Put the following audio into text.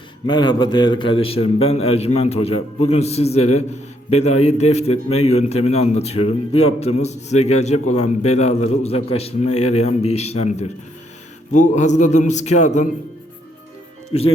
Merhaba değerli kardeşlerim, ben Ercüment Hoca. Bugün sizlere belayı defnetme yöntemini anlatıyorum. Bu yaptığımız size gelecek olan belaları uzaklaştırmaya yarayan bir işlemdir. Bu hazırladığımız kağıdın üzerine